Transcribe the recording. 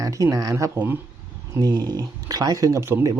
ที่หนานะครับผม นี่คล้ายคลึงกับสมเด็จ